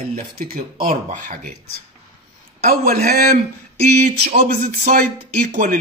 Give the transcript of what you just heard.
قال لي افتكر أربع حاجات. أول هام، each opposite side equal.